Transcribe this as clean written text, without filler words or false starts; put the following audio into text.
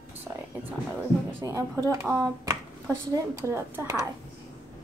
Sorry, it's not really focusing. I put it on, push it in, and put it up to high.